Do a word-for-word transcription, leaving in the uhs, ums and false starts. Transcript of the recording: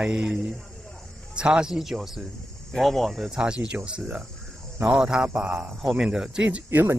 X C 九十，Volvo 的 X C 九十啊，然后他把后面的这原本。